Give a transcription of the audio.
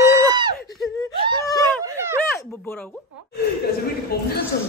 뭐라고? 야, 지금 이렇게 범죄자처럼.